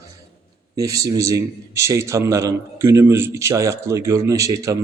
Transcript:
Nefsimizin, şeytanların, günümüz iki ayaklı görünen şeytanların.